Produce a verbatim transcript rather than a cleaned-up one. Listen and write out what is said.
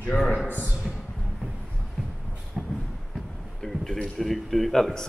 Endurance. Do, do, do, do, do, do. That looks